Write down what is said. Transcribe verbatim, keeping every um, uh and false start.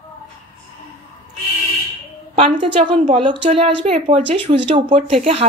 পানিতে যখন বলক চলে আসবে, এ পর্যায়ে সুজিটা উপর থেকে।